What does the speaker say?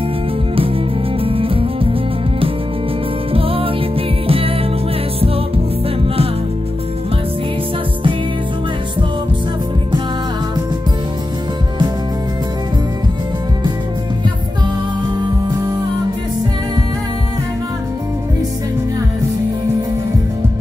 Όλοι πηγαίνουμε στο πουθενά, μαζί σας χτίζουμε στο ξαφνικά. Γι' αυτό και σένα μη σε νοιάζει.